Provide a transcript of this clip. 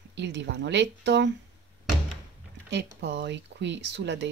Il divano letto e poi qui sulla